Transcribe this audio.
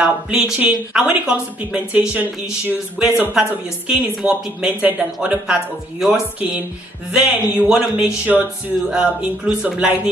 Bleaching. And when it comes to pigmentation issues, where some parts of your skin is more pigmented than other parts of your skin, then you want to make sure to include some lightening.